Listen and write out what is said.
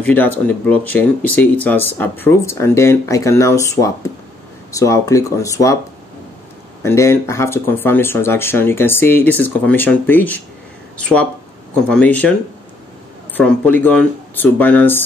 View that on the blockchain. You see it has approved, and then I can now swap. So I'll click on swap, and then I have to confirm this transaction. You can see this is confirmation page, swap confirmation from Polygon to Binance.